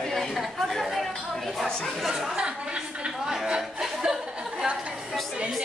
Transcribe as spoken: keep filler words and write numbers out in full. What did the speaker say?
How come they don't call me doctor? Because I'm Yeah. Doctor.